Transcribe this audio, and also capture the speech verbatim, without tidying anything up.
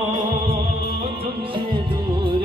तुमसे दूर।